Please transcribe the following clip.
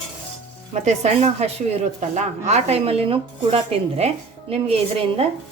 ಮತ್ತು ಸಣ್ಣ ಹಸಿವು ಇರುತ್ತಲ್ಲ, ಆ ಟೈಮಲ್ಲಿನೂ ಕೂಡ ತಿಂದರೆ ನಿಮಗೆ ಇದರಿಂದ.